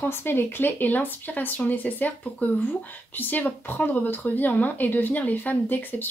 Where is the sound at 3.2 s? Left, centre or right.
Left.